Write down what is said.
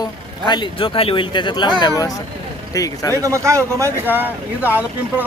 खाली जो खाली होईल त्याच्यात लावून द्या बस. ठीक आहे, चालेल. नाही तर मग काय होतं माहिती का, इथं आलं पिंपळ.